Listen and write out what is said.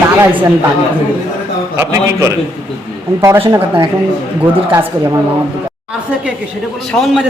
দাঁড়াইছি আমি বাড়ি থেকে। আপনি কি করেন? আমি পড়াশোনা করতাম, এখন গদির কাজ করি আমার মামার দোকান। শাওন মারে।